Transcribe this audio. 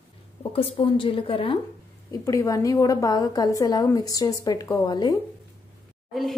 1 spoon జీలకర్ర. ఇప్పుడు ఇవన్నీ కూడా బాగా కలిసేలాగా మిక్స్ చేసి పెట్టుకోవాలి. ఆయిల్.